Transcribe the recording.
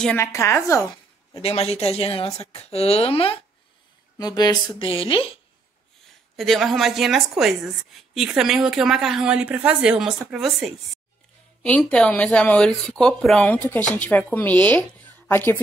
Na casa, ó. Eu dei uma ajeitadinha na nossa cama, no berço dele. Eu dei uma arrumadinha nas coisas. E também coloquei o macarrão ali pra fazer, vou mostrar pra vocês. Então, meus amores, ficou pronto que a gente vai comer. Aqui eu fiz